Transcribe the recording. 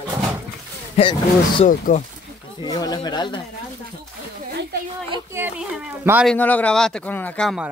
El cuzuco. Sí, dijo la Esmeralda. Mari, no lo grabaste con una cámara.